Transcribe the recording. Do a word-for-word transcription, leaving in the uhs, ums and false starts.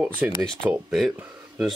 What's in this top bit? There's